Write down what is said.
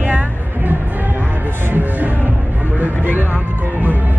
Ja, dus allemaal leuke dingen aan te komen.